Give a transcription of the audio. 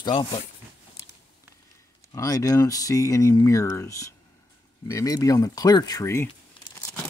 Stuff, but I don't see any mirrors. They may be on the clear tree.